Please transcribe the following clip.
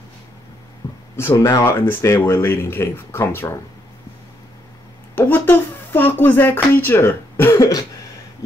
So now I understand where Ladon comes from. But what the fuck was that creature?